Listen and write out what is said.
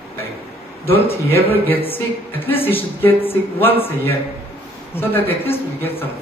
Like, don't he ever get sick? At least he should get sick once a year, so that at least we get some.